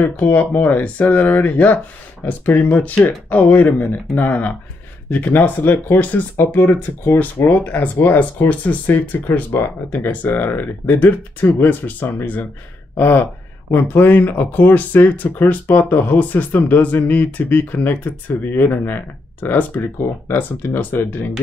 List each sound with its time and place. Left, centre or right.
0.0 s speech: left